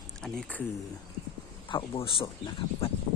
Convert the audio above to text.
อันนี้คือ พระอุโบสถนะครับวัด